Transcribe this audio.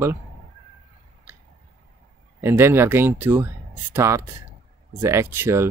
And then we are going to start the actual